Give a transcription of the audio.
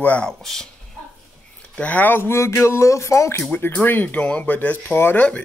Hours. The house will get a little funky with the greens going, but that's part of it.